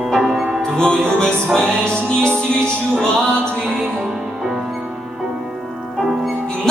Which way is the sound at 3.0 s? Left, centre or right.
Centre.